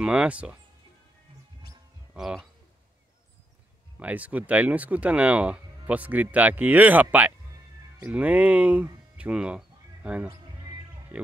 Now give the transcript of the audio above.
Manso, ó. Ó. Mas escutar ele não escuta não, ó. Posso gritar aqui, ei, rapaz! Ele nem... Tchum, ó. Aí não.